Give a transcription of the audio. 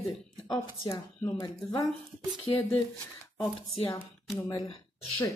Opcja numer 2 i kiedy opcja numer 3.